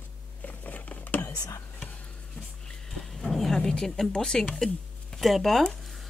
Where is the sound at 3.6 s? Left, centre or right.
Centre.